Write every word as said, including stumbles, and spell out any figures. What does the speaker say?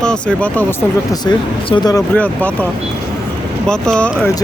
আছে, বাতা অবস্থান করতেছে সৌদি আরব রিয়াদ বাতা বাতা। এই যে।